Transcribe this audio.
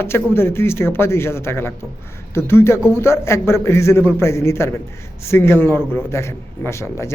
বাচ্চা কবুতরে 30 থেকে 35 হাজার টাকা লাগতো। তো দুইটা কবুতর একবারে রিজনেবল প্রাইসে নিতে পারবেন। সিঙ্গেল নরগুলো দেখেন মাশাআল্লাহ।